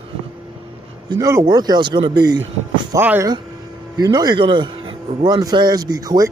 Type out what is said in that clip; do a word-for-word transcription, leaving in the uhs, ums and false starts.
You know the workout's gonna be fire. You know you're gonna run fast, be quick.